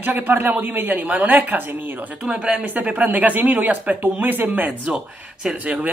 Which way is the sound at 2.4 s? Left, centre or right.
Right.